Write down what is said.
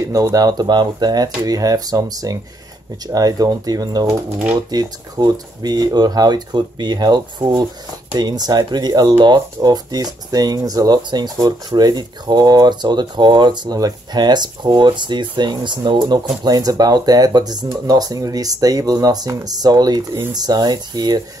No doubt about that. Here we have something which I don't even know what it could be or how it could be helpful. The inside, really a lot of these things, a lot of things for credit cards, other cards like passports, these things, no complaints about that, but there's nothing really stable, nothing solid inside here.